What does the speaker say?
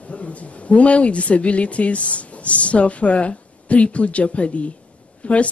Women with disabilities suffer triple jeopardy. First